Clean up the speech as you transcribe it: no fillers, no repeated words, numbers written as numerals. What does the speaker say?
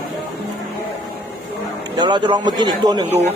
เดี๋ยวเราจะลองมากินอีกตัวหนึ่งดู